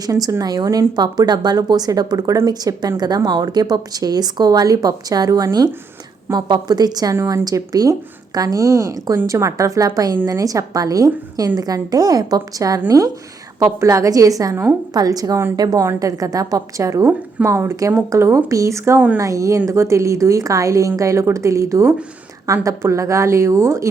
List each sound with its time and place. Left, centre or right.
0.0 s a woman's voice: right
18.9 s speech: centre
19.2 s a woman's voice: right